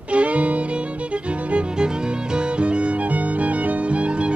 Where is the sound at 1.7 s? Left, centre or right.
Centre.